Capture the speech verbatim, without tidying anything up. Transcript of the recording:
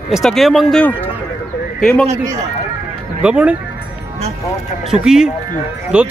इसका क्या मंगते हो? क्या मंगते? गबन सुकी दुध।